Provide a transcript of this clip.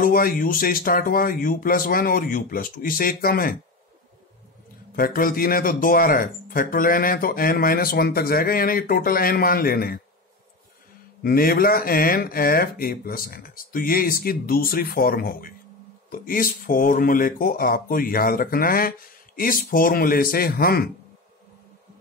हुआ, यू से स्टार्ट हुआ, u plus 1 और u plus 2, इससे एक कम है। फैक्टोरियल 3 है तो 2 आ रहा है, फैक्टोरियल n है तो n minus 1 तक जाएगा, यानी कि टोटल n मान लेने हैं। Nabla n f a plus n s, तो ये इसकी दूसरी फॉर्म हो गई। तो इस फॉर्मूले को आपको याद रखना है। इस फॉर्मूले से हम